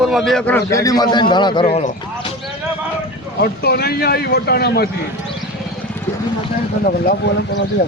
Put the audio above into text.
બે કરો, કેડીમાં ત્રણ ધાણા કરો. હાલો. અટતો નહીં આવી વટાણામાંથી. કેડીમાં ત્રણ કરો, લાભ વાળા બે.